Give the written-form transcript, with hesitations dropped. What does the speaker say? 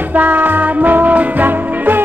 Famosa.